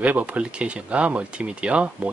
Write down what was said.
웹 어플리케이션과 멀티미디어.